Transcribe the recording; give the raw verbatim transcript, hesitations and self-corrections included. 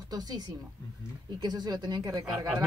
Costosísimo. Y que eso se lo tenían que recargar.